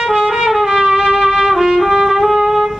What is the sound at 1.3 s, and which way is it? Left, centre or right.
Trumpet, centre.